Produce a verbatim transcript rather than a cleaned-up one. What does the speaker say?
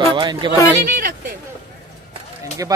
बाबा इनके पास नहीं, नहीं रखते। इनके पास।